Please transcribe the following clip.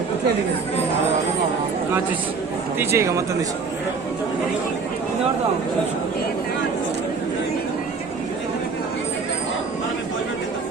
తీసేయక మొత్తం తీసి.